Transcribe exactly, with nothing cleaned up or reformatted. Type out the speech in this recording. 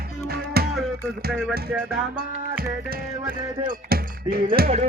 तुझ कैवल्य धामा, जय देव जय देव. दीन.